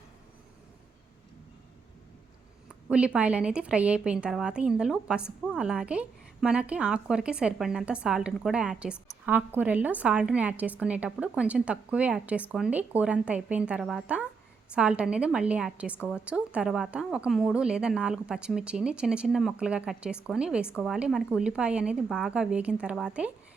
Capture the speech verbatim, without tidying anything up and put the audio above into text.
ఉల్లిపాయలు అనేది ఫ్రై అయిపోయిన తర్వాత ఇందులో పసుపు, అలాగే మనకి ఆకుకూరకి సరిపడినంత సాల్ట్ని కూడా యాడ్ చేసుకో. ఆకుకూరల్లో సాల్ట్ని యాడ్ చేసుకునేటప్పుడు కొంచెం తక్కువే యాడ్ చేసుకోండి. కూర అంతా అయిపోయిన తర్వాత సాల్ట్ అనేది మళ్ళీ యాడ్ చేసుకోవచ్చు. తర్వాత ఒక మూడు లేదా నాలుగు పచ్చిమిర్చిని చిన్న చిన్న ముక్కలుగా కట్ చేసుకొని వేసుకోవాలి. మనకి ఉల్లిపాయ అనేది బాగా వేగిన తర్వాతే.